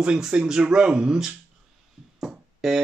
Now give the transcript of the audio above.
Moving things around.